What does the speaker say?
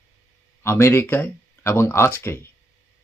আমেরিকায় এবং আজকেই।